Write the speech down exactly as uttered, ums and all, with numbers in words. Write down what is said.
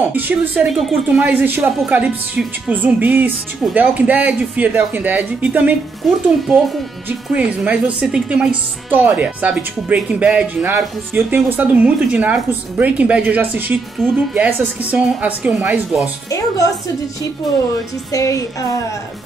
Estilo de série que eu curto mais é estilo apocalipse, tipo zumbis, tipo The Walking Dead, Fear The Walking Dead. E também curto um pouco de crimes, mas você tem que ter uma história, sabe? Tipo Breaking Bad, Narcos. E eu tenho gostado muito de Narcos. Breaking Bad eu já assisti tudo, e essas que são as que eu mais gosto. Eu gosto de tipo de série uh,